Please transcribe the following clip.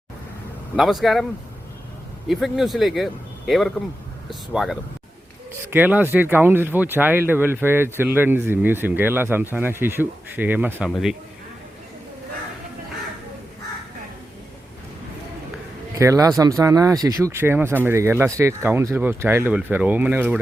നമസ്കാരം, ഇഫക്ട് ന്യൂസിലേക്ക് ഏവർക്കും സ്വാഗതം. Kerala State Council for Child Welfare Children's Museum, Kerala സംസ്ഥാന ശിശു ക്ഷേമ സമിതി. കേരള സംസ്ഥാന ശിശുക്ഷേമ സമിതി, Kerala State Council for Child Welfare. ഓമനകളിവിടെ.